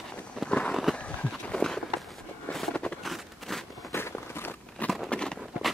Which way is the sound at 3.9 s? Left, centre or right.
Left.